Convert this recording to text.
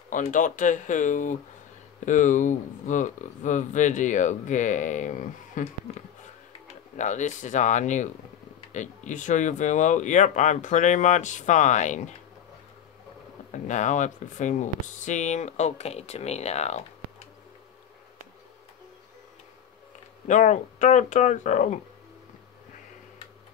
On Doctor Who, the video game. Now this is our new... You sure you're feeling well? Yep, I'm pretty much fine. And now everything will seem okay to me now. No, don't touch them.